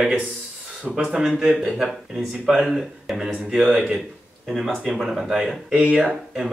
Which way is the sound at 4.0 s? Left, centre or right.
Centre.